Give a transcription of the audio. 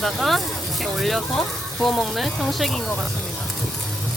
다가 이렇게 올려서 구워 먹는 형식인 것 같습니다.